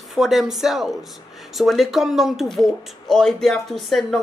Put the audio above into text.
For themselves. So when they come down to vote, or if they have to send down